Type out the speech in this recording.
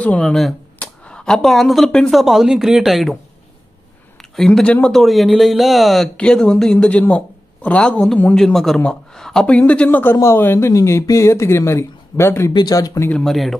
நான். அப்போ அந்த இடத்துல பெண் சாபம் அதுலேயும் கிரியேட் ஆகிடும். இந்த ஜென்மத்தோடைய நிலையில் கேது வந்து இந்த ஜென்மம், ராகு வந்து முன் ஜென்ம கர்மா. அப்போ இந்த ஜென்ம கர்மாவை வந்து நீங்கள் இப்பயே ஏற்றிக்கிற மாதிரி, பேட்டரி இப்பயே சார்ஜ் பண்ணிக்கிற மாதிரி ஆகிடும்.